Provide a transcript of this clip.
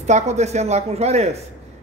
Está acontecendo lá com o Juarez.